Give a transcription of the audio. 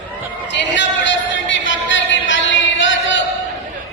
చిన్నప్పుడు వస్తుంది మక్కలకి మళ్ళీ ఈరోజు.